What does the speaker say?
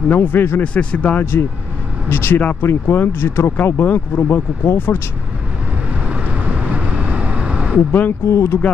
Não vejo necessidade de tirar por enquanto, de trocar o banco por um banco Comfort. O banco do